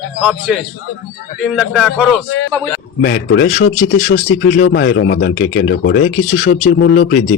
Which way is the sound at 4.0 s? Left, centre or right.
Left.